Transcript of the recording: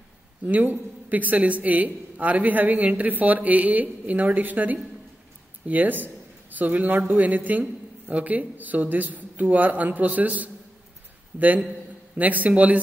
New pixel is A. Are we having entry for AA in our dictionary? Yes. So we'll not do anything. Okay, so these two are unprocessed. Then next symbol is